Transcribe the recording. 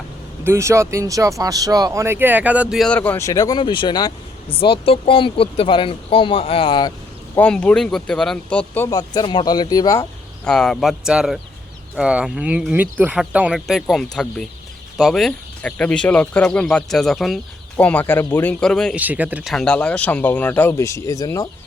200, 300, 500, অনেকে 1000, 2000 করেন, সেটা কোনো বিষয় না। যত কম করতে পারেন, কম কম বোর্ডিং করতে পারেন, তত বাচ্চার মর্টালিটি বা বাচ্চার মৃত্যুর হারটা অনেকটাই কম থাকবে। তবে একটা বিষয় লক্ষ্য রাখবেন, বাচ্চা যখন কম আকারে বোর্ডিং করবে সেক্ষেত্রে ঠান্ডা লাগার সম্ভাবনাটাও বেশি। এই জন্য।